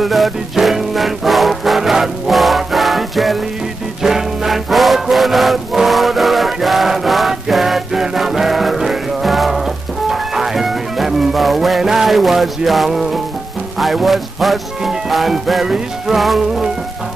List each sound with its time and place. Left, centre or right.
0.0 s music: centre